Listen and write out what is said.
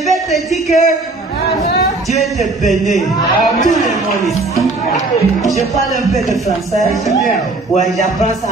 Vais te dire que Dieu te bénit. Tout le monde ici. Je parle un peu de français. C'est bien. Ouais, j'apprends ça.